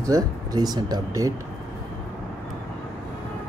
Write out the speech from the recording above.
The recent update.